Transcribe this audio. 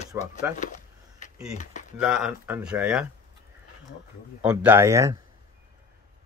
Sław, tak? I dla Andrzeja oddaję.